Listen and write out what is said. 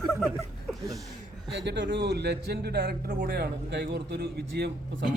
ചേട്ടാ, ഒരു legend director കൂടെയാണ് കൈകോർത്തൊരു വിജയം.